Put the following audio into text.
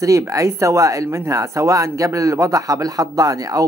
تسريب أي سوائل منها سواء قبل وضعها بالحضانة أو.